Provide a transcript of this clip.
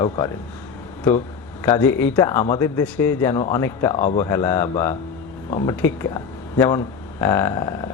করেন। তো কাজে এইটা আমাদের দেশে যেন অনেকটা অবহেলা বা ঠিক যেমন।